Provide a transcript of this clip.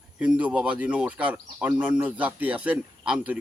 হিন্দু বাবাজি নমস্কার, অন্যান্য জাতি আছেন আন্তরিক।